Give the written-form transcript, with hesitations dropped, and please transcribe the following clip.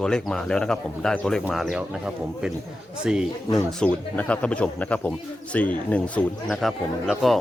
ตัวเลขมาแล้วนะครับผมได้ตัวเลขมาแล้วนะครับผมเป็น 410 นะครับท่านผู้ชมนะครับผม 410 นะครับผมแล้วก็